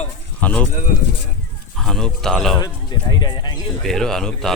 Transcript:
అనూప్ తాలావ్ పేరు, అనూప్.